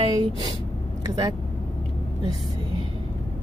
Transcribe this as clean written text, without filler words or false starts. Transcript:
Cause let's see.